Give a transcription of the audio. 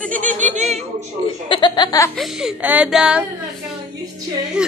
And